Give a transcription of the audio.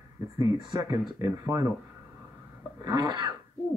It's the second and final.